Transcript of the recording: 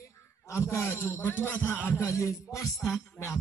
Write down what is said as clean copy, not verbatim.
आपका जो बटुआ था, आपका ये पर्स था, मैं।